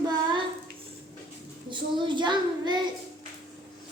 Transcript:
Solucan ve.